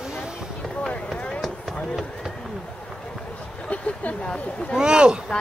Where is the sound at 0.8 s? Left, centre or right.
Left.